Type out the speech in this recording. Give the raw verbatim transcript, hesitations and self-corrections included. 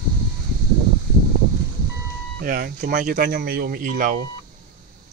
Ayan, kung makikita nyo may umiilaw.